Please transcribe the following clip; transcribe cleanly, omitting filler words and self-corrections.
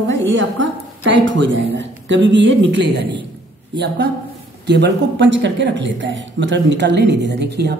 होगा, ये आपका टाइट हो जाएगा, कभी भी ये निकलेगा नहीं। ये आपका केबल को पंच करके रख लेता है, मतलब निकलने नहीं देगा। देखिए यहाँ।